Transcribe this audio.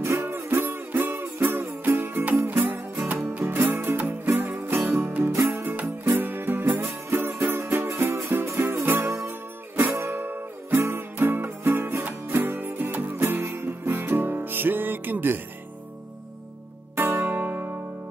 Shakin' Daddy.